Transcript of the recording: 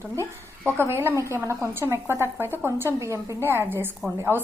ఒకవేళ మీకు ఏమైనా కొంచెం ఎక్కువ తక్కువ అయితే కొంచెం బియ్యం పిండి యాడ్ చేసుకోండి.